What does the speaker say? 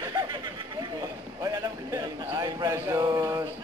Oy, alam ko. Hi, Precious.